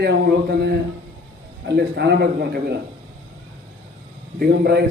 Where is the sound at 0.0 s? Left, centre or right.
Right.